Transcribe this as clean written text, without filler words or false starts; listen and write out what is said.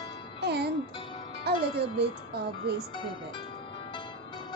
and a little bit of waste ribbon.